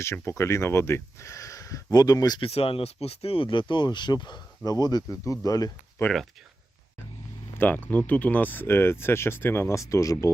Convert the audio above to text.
Ніж по коліна води. Воду ми спеціально спустили для того, щоб наводити тут далі порядки. Так, ну тут у нас ця частина у нас теж була.